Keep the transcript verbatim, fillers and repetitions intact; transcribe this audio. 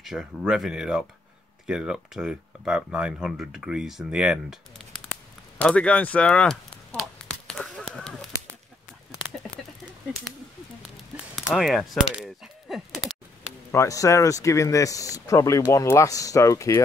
Revving it up to get it up to about nine hundred degrees in the end. How's it going, Sarah? Hot. Oh yeah, so it is. Right, Sarah's giving this probably one last stoke here.